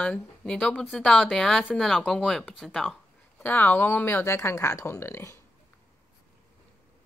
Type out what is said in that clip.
你都不知道，等一下圣诞老公公也不知道。圣诞老公公没有在看卡通的呢。